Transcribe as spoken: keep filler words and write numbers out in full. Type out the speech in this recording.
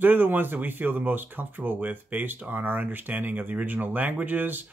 They're the ones that we feel the most comfortable with based on our understanding of the original languages.